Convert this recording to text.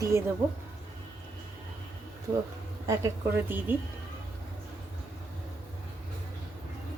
দিয়ে দেবো। তো এক এক করে দিয়ে দিই।